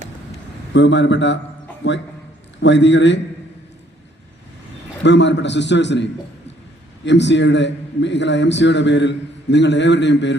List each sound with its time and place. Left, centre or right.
0.7 s a man's voice: left
2.6 s a man's voice: left
5.0 s a man's voice: left